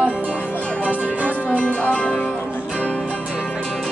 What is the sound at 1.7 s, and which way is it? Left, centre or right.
Music, left.